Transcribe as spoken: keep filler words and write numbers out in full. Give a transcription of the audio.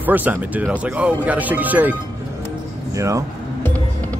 First time it did it, I was like, oh, we got a shaky shake, you know?